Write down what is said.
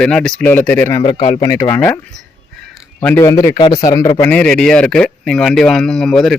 அப்படின்னா டிஸ்பிளேவில் தெரியிற நம்பருக்கு கால் பண்ணிவிட்டு வாங்க. வண்டி வந்து ரெக்கார்டு சரண்டர் பண்ணி ரெடியாக இருக்குது. நீங்கள் வண்டி வாங்கும்போது.